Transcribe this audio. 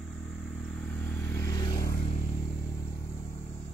(no speech)